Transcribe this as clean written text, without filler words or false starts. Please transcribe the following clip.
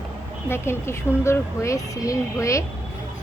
দেখেন কি সুন্দর হয়ে সিলিং হয়ে।